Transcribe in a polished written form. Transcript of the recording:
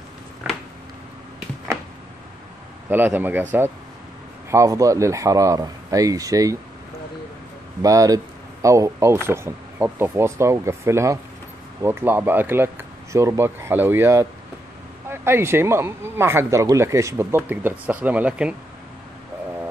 ثلاثة مقاسات، حافظة للحرارة، أي شيء بارد أو سخن حطه في وسطها وقفلها واطلع بأكلك، شربك، حلويات، أي شيء. ما حقدر أقول لك إيش بالضبط تقدر تستخدمها، لكن.